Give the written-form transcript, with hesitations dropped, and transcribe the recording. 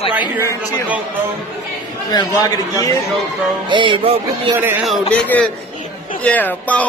Right here, the goat, bro. Man, vlog it again. Goat, bro. Hey, bro, put me on that hoe, nigga. Yeah, bro.